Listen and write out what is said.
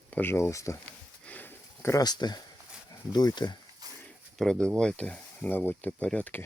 Пожалуйста, красьте, дуйте, продувайте, наводьте порядки.